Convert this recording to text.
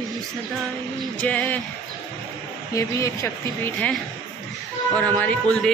सदा ही जय। ये भी एक शक्तिपीठ है और हमारी कुलदेवी।